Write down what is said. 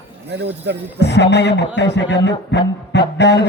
సమయం 30 సెకండ్లు. 14.